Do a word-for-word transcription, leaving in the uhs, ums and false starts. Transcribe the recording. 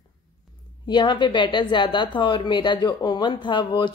यहाँ पे बैटर ज़्यादा था और मेरा जो ओवन था वो।